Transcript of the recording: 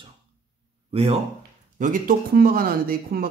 왜요? 여기 또 콤마가 나왔는데 이 콤마가